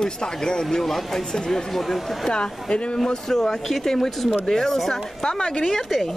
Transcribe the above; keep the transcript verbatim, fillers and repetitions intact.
O Instagram meu lá, aí vocês veem os modelos que tem. Tá, ele me mostrou. Aqui tem muitos modelos, tá? Pra magrinha tem.